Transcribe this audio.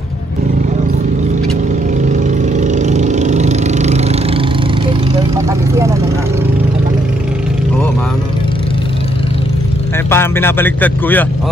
Matamis yan, ano? Matamis. Oo, maano. Ay, parang binabaligtad, kuya.